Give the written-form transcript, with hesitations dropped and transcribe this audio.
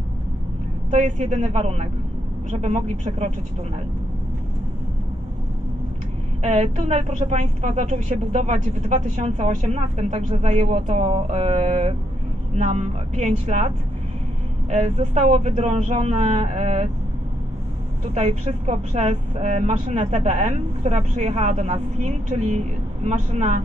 To jest jedyny warunek, żeby mogli przekroczyć tunel. Tunel, proszę Państwa, zaczął się budować w 2018, także zajęło to nam 5 lat. Zostało wydrążone tutaj wszystko przez maszynę TBM, która przyjechała do nas z Chin, czyli maszyna.